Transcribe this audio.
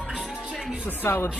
It's a solid